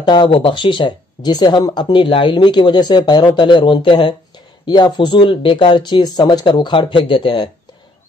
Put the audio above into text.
वो बख्शिश है जिसे हम अपनी लाइल्मी की वजह से पैरों तले रोनते हैं या फजूल बेकार चीज़ समझकर उखाड़ फेंक देते हैं।